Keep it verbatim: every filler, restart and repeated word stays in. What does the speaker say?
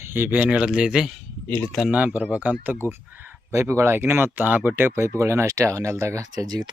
ಈ ಬೇನ್ ಗಿಡದಲ್ಲಿ ಇಲ್ಲಿ ತನ್ನ ಬರ್ಬೇಕಂತ ಗು ಪೈಪ್ಗಳು ಹಾಕಿನಿ. ಮತ್ತು ಆ ಬಟ್ಟೆ ಪೈಪ್ಗಳೇನೋ ಅಷ್ಟೇ ಆ ನೆಲದಾಗ ಸಜ್ಜಿಗೆ.